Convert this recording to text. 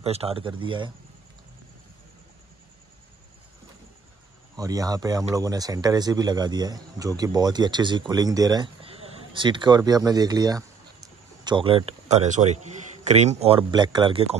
पे स्टार्ट कर दिया है। और यहाँ पे हम लोगों ने सेंटर एसी भी लगा दिया है, जो कि बहुत ही अच्छी सी कूलिंग दे रहा है। सीट कवर भी आपने देख लिया, चॉकलेट अरे सॉरी क्रीम और ब्लैक कलर के।